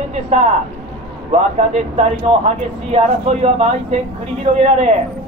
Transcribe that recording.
でした。若手2人の激しい争いは毎戦繰り広げられ、